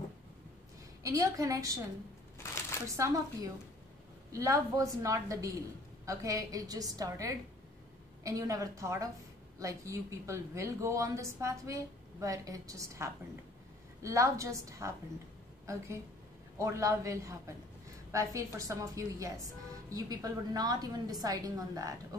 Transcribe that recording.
In your connection, for some of you, love was not the deal, okay? It just started and you never thought of like you people will go on this pathway, but it just happened. Love just happened, okay? Or love will happen. But I feel for some of you, yes, you people were not even deciding on that.